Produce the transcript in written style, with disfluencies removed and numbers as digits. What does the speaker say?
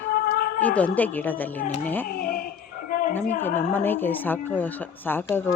ಇದೊಂದೇ ಗಿಡದಲ್ಲಿನೇ ನಮಗೆ ನಮ್ಮನೆಗೆ ಸಾಕಾಗುವ.